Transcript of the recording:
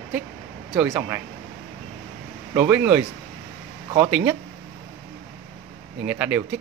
Thích chơi dòng này. Đối với người khó tính nhất thì người ta đều thích.